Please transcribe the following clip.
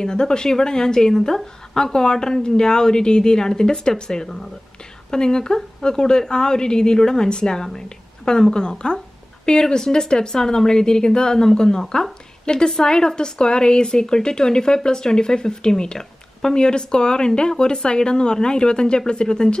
ചെയ്യുന്നത്. പക്ഷേ ഇവിടെ ഞാൻ ചെയ്യുന്നത് ആ ക്വാഡ്രൻറ്റിന്റെ ആ ഒരു രീതിയിലാണ് ഇതിന്റെ സ്റ്റെപ്സ് എഴുതുന്നത്. അപ്പോൾ നിങ്ങൾക്ക് അത് കൂടുതൽ ആ ഒരു രീതിയിലൂടെ മനസ്സിലാകാൻ വേണ്ടി. അപ്പോൾ നമുക്ക് നോക്കാം. അപ്പോൾ ഈ ഒരു ക്വസ്റ്റിന്റെ സ്റ്റെപ്സ് ആണ് നമ്മൾ എഴുതിയിരിക്കുന്നത്. അത് നമുക്കൊന്ന് നോക്കാം. Let the side of the square A is equal to 25 plus 25 50 metre. അപ്പം ഈ ഒരു സ്ക്വയറിന്റെ ഒരു സൈഡ് എന്ന് പറഞ്ഞാൽ 25 പ്ലസ് 25.